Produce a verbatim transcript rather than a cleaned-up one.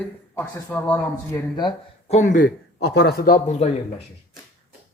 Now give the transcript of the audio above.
Aksesuarları hamısı yerində. Kombi aparatı da burada yerləşir.